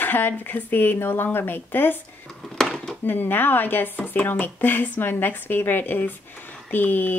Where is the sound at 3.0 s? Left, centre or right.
Left.